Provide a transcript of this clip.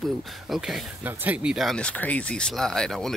Boo. Okay, now take me down this crazy slide. I want to